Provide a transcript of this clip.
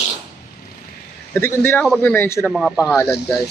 Hindi na ako magme-mention ng mga pangalan, guys.